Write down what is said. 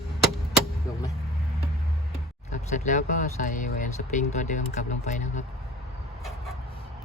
ลงไหม ครับเสร็จแล้วก็ใส่แหวนสปริงตัวเดิมกลับลงไปนะครับ